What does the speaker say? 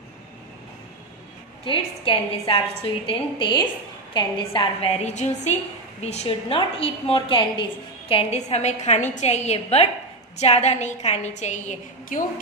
Kids, candies are sweet in taste. Candies are very juicy. We should not eat more candies. Candies हमें खानी चाहिए but ज़्यादा नहीं खानी चाहिए। क्यों?